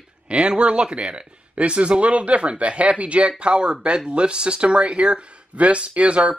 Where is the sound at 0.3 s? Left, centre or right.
Right.